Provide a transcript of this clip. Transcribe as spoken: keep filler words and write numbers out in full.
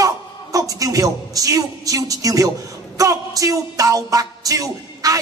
各一张票，州州一张票，各州投目睭。爱。